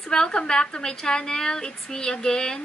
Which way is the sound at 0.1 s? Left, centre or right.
Centre.